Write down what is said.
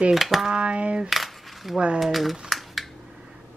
Day 5 was